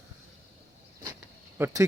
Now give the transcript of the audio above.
But ঠিক।